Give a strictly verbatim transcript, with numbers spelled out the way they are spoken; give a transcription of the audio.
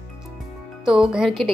तो घर के।